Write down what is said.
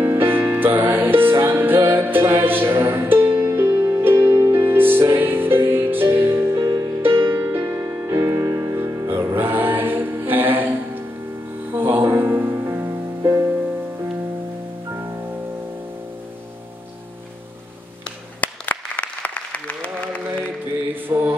By some good pleasure, safely to arrive at home. You're late before.